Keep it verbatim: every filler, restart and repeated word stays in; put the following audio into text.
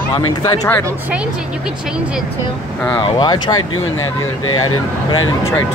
I mean, because I, I mean, tried. You could change it. You could change it too. Oh, well, I tried doing that the other day. I didn't, but I didn't try.